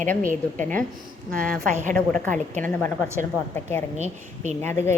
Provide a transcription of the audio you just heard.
നേരം വേദുട്ടന് ഫൈഹയുടെ കൂടെ കളിക്കണം എന്ന് പറഞ്ഞ് കുറച്ച് നേരം പുറത്തൊക്കെ ഇറങ്ങി. പിന്നെ അത്.